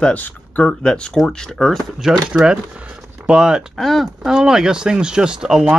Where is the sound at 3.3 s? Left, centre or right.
Right.